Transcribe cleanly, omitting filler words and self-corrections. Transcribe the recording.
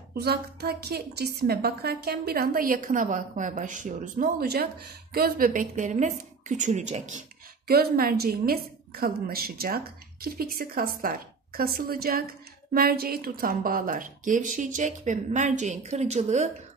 Uzaktaki cisme bakarken bir anda yakına bakmaya başlıyoruz. Ne olacak? Göz bebeklerimiz küçülecek. Göz merceğimiz kalınlaşacak. Kirpiksi kaslar kasılacak. Merceği tutan bağlar gevşeyecek ve merceğin kırıcılığı